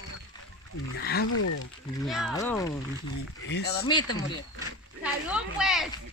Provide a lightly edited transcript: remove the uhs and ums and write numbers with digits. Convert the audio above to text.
Ñado. Ñado. Te dormiste, Muriel. Salud, pues.